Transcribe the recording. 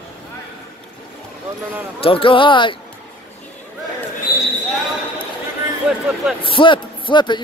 No, no, no, no. Don't go high. Flip, flip, flip. Flip, flip it.